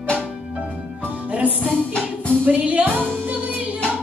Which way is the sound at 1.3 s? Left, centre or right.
Right.